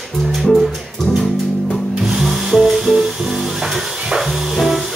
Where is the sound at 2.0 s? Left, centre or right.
Centre.